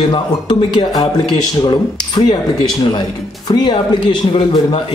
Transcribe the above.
ചെയ്യുന്ന ഒട്ടുമിക്ക ആപ്ലിക്കേഷനുകളും ഫ്രീ ആപ്ലിക്കേഷനുകളായിരിക്കും. ഫ്രീ ആപ്ലിക്കേഷനുകളിൽ വരുന്ന